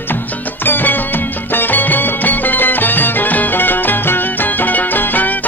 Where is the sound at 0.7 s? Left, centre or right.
Left.